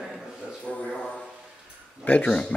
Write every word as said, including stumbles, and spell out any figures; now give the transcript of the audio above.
That's where we are. Bedroom.